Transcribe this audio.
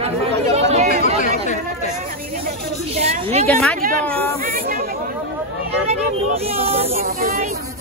Ini jangan maju dong.